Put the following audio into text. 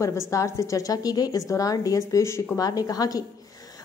पर विस्तार से चर्चा की गई। इस दौरान डीएसपी श्री कुमार ने कहा कि